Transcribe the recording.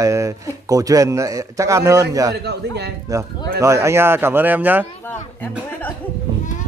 Cổ truyền chắc ăn hơn nhỉ. Được. Rồi anh cảm ơn em nhá. Vâng, em cũng hết rồi.